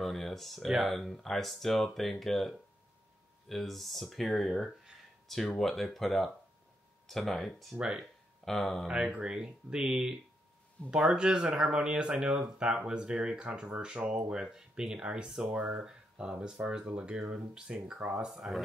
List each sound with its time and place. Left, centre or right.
0.0 s speech: centre
8.8 s speech: centre
15.4 s speech: right
15.8 s speech: centre